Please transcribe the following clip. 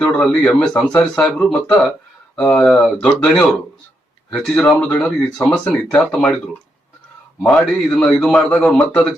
77ರಲ್ಲಿ MS Ansari ಸಾಹೇಬರು ಮತ್ತ ದೊಡ್ಡ ದಣಿಯವರು HG Ramulu ದಣಿಯವರು ಈ ಸಮಸ್ಯೆನ ಇತ್ಯರ್ಥ ಮಾಡಿದ್ರು. ಮಾಡಿ ಇದನ್ನ ಇದು ಮಾಡಿದಾಗ ಅವ್ರು ಮತ್ತೆ ಅದಕ್ಕೆ.